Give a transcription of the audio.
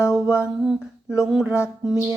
วังหลงรักเมีย